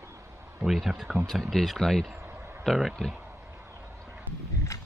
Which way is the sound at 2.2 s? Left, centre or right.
Right.